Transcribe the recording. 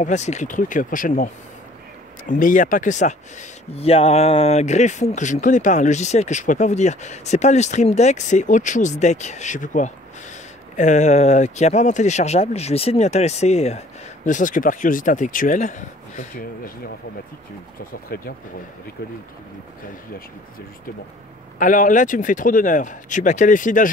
En place quelques trucs prochainement. Mais il n'y a pas que ça. Il y a un greffon que je ne connais pas, un logiciel que je ne pourrais pas vous dire. C'est pas le Stream Deck, c'est autre chose Deck, je sais plus quoi. Qui est apparemment téléchargeable. Je vais essayer de m'y intéresser, ne serait-ce que par curiosité intellectuelle. Comme tu es ingénieur informatique, tu t'en sors très bien pour bricoler les trucs, les petits ajustements. Alors là, tu me fais trop d'honneur. Tu m'as qualifié d'ingénieur.